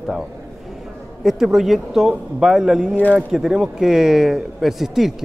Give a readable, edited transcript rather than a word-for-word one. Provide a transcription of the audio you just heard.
Este proyecto va en la línea que tenemos que persistir, que